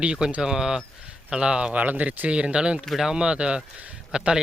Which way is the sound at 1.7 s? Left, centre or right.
Right.